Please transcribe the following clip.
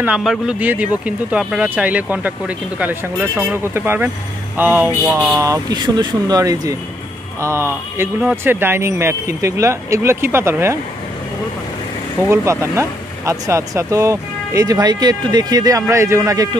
নাম্বারগুলো দিয়ে দিব কিন্তু, তো আপনারা চাইলে কন্ট্যাক্ট করে কিন্তু কালেকশনগুলো সংগ্রহ করতে পারবেন। ওয়াও, কি সুন্দর সুন্দর এই যে এগুলো হচ্ছে ডাইনিং ম্যাট কিন্তু। এগুলা কি পাতার ভাইয়া? হোগল পাতার না? আচ্ছা আচ্ছা, তো এই যে ভাইকে একটু দেখিয়ে দিই আমরা, এই যে ওনাকে একটু।